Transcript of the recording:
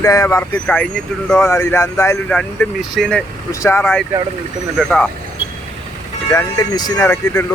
Work കഴിഞ്ഞിട്ടുണ്ടോ എന്നറിയില്ല. എന്തായാലും രണ്ട് മെഷീന് ഉഷാറായിട്ട് അവിടെ നിൽക്കുന്നുണ്ട് കേട്ടോ. രണ്ട് മെഷീൻ ഇറക്കിയിട്ടുണ്ട്.